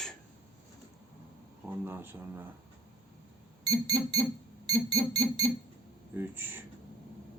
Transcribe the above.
Ondan sonra 3.